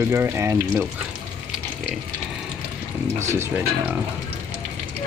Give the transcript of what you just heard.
Sugar and milk. Okay, and this is ready now.